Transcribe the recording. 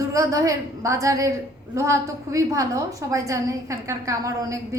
দুর্গাদহের বাজারের লোহা তো খুবই ভালো, সবাই জানে এখানকার কামার অনেক।